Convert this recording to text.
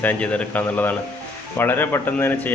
ചെയ്തെടുക്കുക എന്നുള്ളതാണ്. വളരെ പെട്ടെന്ന് തന്നെ.